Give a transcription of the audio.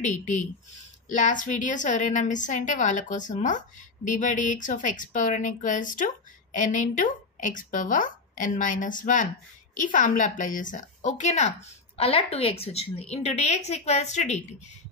Dt. Last videos ఎవరైనా miss అంటే వాళ్ళ కోసము d by dx of x power n equals to n into x power n minus 1 ఈ formula apply చేసా, ఓకేనా? అలా 2x వచ్చింది, into dx equals to dt.